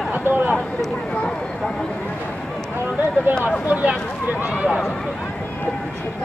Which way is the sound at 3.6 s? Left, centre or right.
Right.